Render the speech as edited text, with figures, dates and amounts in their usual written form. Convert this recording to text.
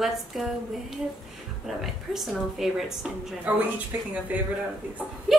Let's go with one of my personal favorites in general. Are we each picking a favorite out of these? Yeah.